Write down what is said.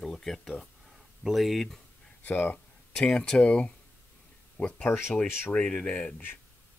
A look at the blade. It's a Tanto with partially serrated edge.